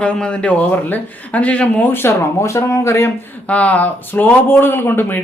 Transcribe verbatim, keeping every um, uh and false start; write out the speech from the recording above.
അഹമ്മദിന്റെ ഓവറിൽ. അതിനുശേഷം മോഹിത് ശർമ്മ മോഹിത് ശർമ്മ നമുക്കറിയാം, സ്ലോ ബോളുകൾ കൊണ്ട്.